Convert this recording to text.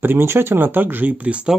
Примечательно также и приставка.